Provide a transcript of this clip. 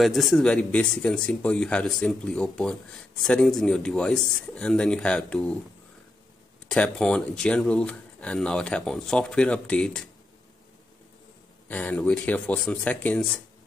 This is very basic and simple. You have to simply open settings in your device and then you have to tap on general and now tap on software update and wait here for some seconds.